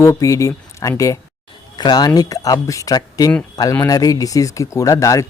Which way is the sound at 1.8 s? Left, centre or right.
Left.